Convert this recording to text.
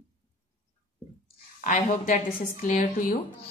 I hope that this is clear to you.